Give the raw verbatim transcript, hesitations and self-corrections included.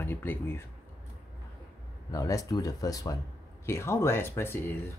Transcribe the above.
Manipulate with. Now let's do the first one. Okay, how do I express it in